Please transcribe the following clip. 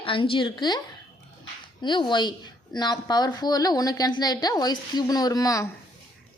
அஞ்சு இருக்குது. இங்கே ஒய் நான் பவர் ஃபோரில் ஒன்று கேன்சல் ஆகிட்டா ஒய் க்யூப்னு வருமா?